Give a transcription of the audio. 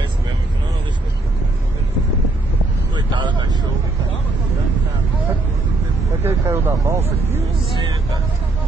É isso mesmo. Não, deixa eu. Coitado do cachorro. Será que ele caiu da balsa aqui? Não sei, cara.